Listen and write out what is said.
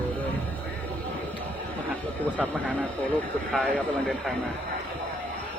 ด้วย มหาอุปสัมมหานาโครูปสุดท้ายครับกำลังเดินทางมา